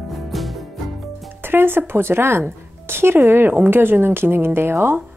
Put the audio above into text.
Transpose란 키를 옮겨주는 기능인데요.